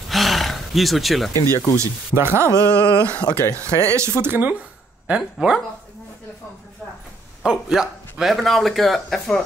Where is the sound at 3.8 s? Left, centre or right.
Right.